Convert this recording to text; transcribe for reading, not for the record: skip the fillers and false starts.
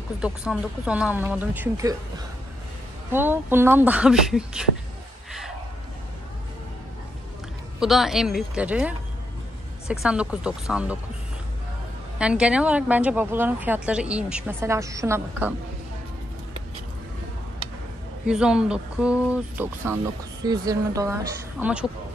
99 onu anlamadım çünkü bu bundan daha büyük. Bu da en büyükleri. 89.99. Yani genel olarak bence bavulların fiyatları iyiymiş. Mesela şuna bakalım. 119.99, 120 dolar. Ama çok.